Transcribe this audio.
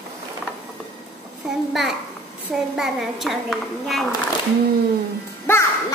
Phiên bản nào cho đến nhanh. Ừ. Bạn.